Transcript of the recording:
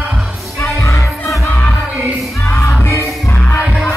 Kaya sa akin, awit tayo.